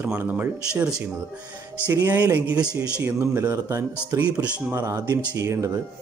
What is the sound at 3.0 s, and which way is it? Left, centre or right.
Speech, right.